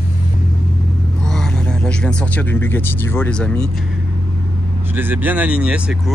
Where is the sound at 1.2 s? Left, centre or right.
Centre.